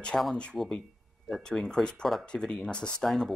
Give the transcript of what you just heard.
Challenge will be to increase productivity in a sustainable.